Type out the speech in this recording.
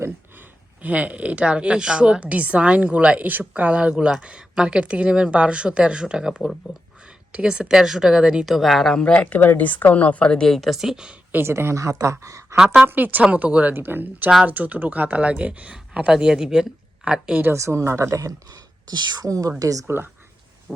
হ্যাঁ, এটা আর এইসব ডিজাইনগুলা, এইসব কালারগুলা মার্কেট থেকে নেবেন 1200-1300 টাকা পড়বো, ঠিক আছে? 1300 টাকা দিয়ে নিতে হবে। আর আমরা একেবারে ডিসকাউন্ট অফারে দিয়ে দিতেছি। এই যে দেখেন হাতা, হাতা আপনি ইচ্ছা মতো করে দিবেন, যার যতটুকু হাতা লাগে হাতা দিয়ে দিবেন। আর এইটা হচ্ছে ওড়নাটা, দেখেন কি সুন্দর ড্রেসগুলা।